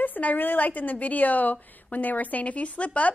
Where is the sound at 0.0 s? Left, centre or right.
Left.